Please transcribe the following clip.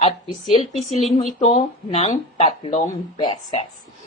At pisil-pisilin mo ito ng 3 beses.